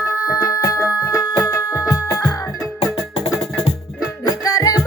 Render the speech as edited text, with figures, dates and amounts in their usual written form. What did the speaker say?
ভিতরে।